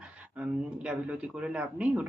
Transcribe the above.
গাফিলতি করে লাভ নেই। ওটা।